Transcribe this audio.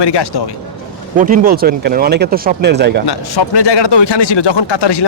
America আসতে হবে। কঠিন বলছেন কেন? অনেকে তো স্বপ্নের জায়গা। না, স্বপ্নের জায়গাটা তো ওইখানে ছিল যখন কাতারে ছিলাম।